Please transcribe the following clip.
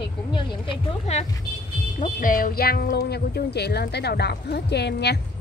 Thì cũng như những cây trước ha, nút đều văng luôn nha cô chú anh chị, lên tới đầu đọt hết cho em nha.